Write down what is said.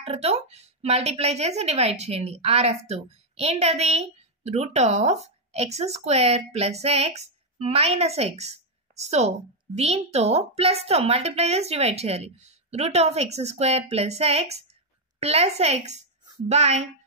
ఫ్యాక్టర్తో multiply చేసి divide చేయండి ఆర్ఎఫ్తో. ఏంటది? Root of x square plus x minus x. So దీంతో ప్లస్తో మల్టిప్లై చేసి డివైడ్ చేయాలి. Root of x square plus x plus x by.